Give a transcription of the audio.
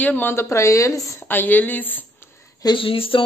Manda para eles, aí eles registram.